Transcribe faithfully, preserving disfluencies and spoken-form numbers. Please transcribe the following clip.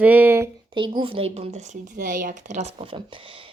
tej głównej Bundeslidze, jak teraz powiem.